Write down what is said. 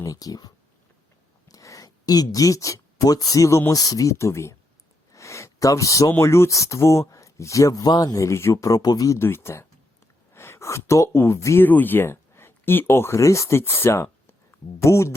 Ідіть по цілому світові та всьому людству Євангелію проповідуйте. Хто увірує і охреститься, буде.